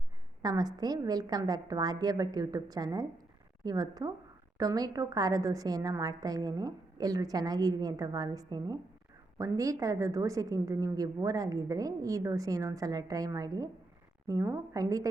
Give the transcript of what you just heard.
ನಮಸ್ತೆ, welcome back to Aadya Bhat YouTube channel. ಇವತ್ತು tomato ಖಾರ ದೋಸೆಯನ್ನು ಮಾಡ್ತಾಯಿದ್ದೇನೆ. ಎಲ್ಲರೂ ಚೆನ್ನಾಗಿದ್ದೀರಿ ಅಂತ ಭಾವಿಸ್ತೇನೆ. ಒಂದೇ ಥರದ ದೋಸೆ ತಿಂದು ನಿಮಗೆ ಬೋರಾಗಿದ್ದರೆ ಈ ದೋಸೆಯನ್ನು ಒಂದು ಸಲ ಟ್ರೈ ಮಾಡಿ, ನೀವು ಖಂಡಿತ.